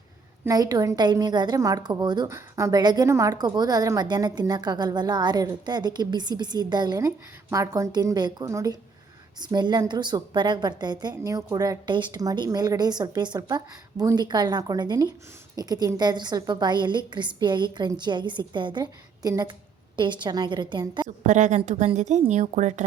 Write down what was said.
Night ಒಂದು ಟೈಮಿಗಾದರೆ ಮಾಡ್ಕೋಬೋದು, ಬೆಳಗ್ಗೆನೂ ಮಾಡ್ಕೋಬೋದು, ಆದರೆ ಮಧ್ಯಾಹ್ನ ತಿನ್ನೋಕ್ಕಾಗಲ್ವಲ್ಲ, ಆರಿರುತ್ತೆ. ಅದಕ್ಕೆ ಬಿಸಿ ಬಿಸಿ ಇದ್ದಾಗಲೇ ಮಾಡ್ಕೊಂಡು ತಿನ್ನಬೇಕು. ನೋಡಿ, ಸ್ಮೆಲ್ಲಂತೂ ಸೂಪರಾಗಿ ಬರ್ತೈತೆ. ನೀವು ಕೂಡ ಟೇಸ್ಟ್ ಮಾಡಿ. ಮೇಲ್ಗಡೆ ಸ್ವಲ್ಪ ಸ್ವಲ್ಪ ಬೂಂದಿ ಕಾಳನ್ನ ಹಾಕ್ಕೊಂಡಿದ್ದೀನಿ. ಏಕೆ ತಿಂತಾಯಿದ್ರೆ ಸ್ವಲ್ಪ ಬಾಯಿಯಲ್ಲಿ ಕ್ರಿಸ್ಪಿಯಾಗಿ ಕ್ರಂಚಿಯಾಗಿ ಸಿಗ್ತಾಯಿದ್ರೆ ತಿನ್ನೋಕ್ಕೆ ಟೇಸ್ಟ್ ಚೆನ್ನಾಗಿರುತ್ತೆ ಅಂತ. ಸೂಪರಾಗಂತೂ ಬಂದಿದೆ. ನೀವು ಕೂಡ ಟ್ರೈ.